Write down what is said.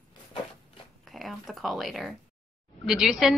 Okay, I'll have to call later. Did you send